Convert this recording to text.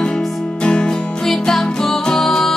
Without